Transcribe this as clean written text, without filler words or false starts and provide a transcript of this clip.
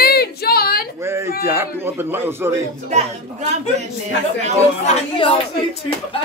John. Wait, I have to open my, oh, sorry.